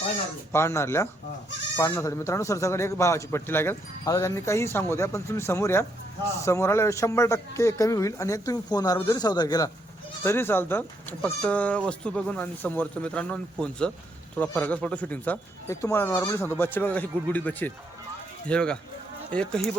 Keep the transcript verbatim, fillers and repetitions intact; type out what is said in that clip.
पाळणारल्या. पाळण्यासाठी मित्रांनो, सरसकट एक भावाची पट्टी लागेल. आता त्यांनी काही सांगू द्या, पण तुम्ही समोर या. समोर आल्यावर शंभर टक्के कमी होईल. आणि एक तुम्ही फोनवर जरी सौदा केला तरी चालतं. फक्त वस्तू बघून आणि समोरचं मित्रांनो आणि फोनचं थोडा फरकच पडतो शूटिंगचा. एक तुम्हाला नॉर्मली सांगतो, बच्चे बघा कशी गुडगुडीत बच्चे आहेत. हे बघा, एकही.